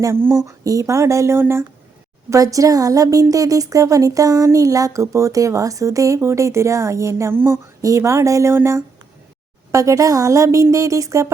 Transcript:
నమ్ము ఈ వాడలోన. వజ్రాల బిందె దిస్క వనితాని లాక్కుపోతే వాసుదేవుడెదురాయెనమ్ము ఈ వాడలోన. పగడాల బిందె తీసుక.